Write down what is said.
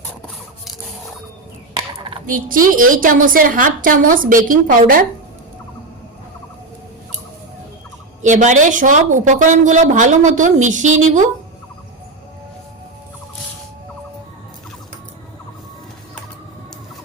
দিচ্ছি এই চামচের হাফ চামচ বেকিং পাউডার। এবারে সব উপকরণগুলো ভালো মতো মিশিয়ে নিব।